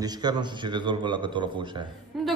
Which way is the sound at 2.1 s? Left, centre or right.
Centre.